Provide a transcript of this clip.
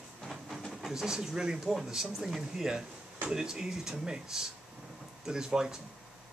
Because this is really important. There's something in here that it's easy to miss that is vital.